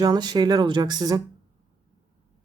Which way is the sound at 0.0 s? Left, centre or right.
Centre.